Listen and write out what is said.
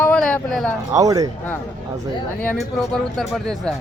आवड आहे आपल्याला. आवड आहे. हा. असं आहे का? आणि आम्ही प्रॉपर उत्तर प्रदेश आहे.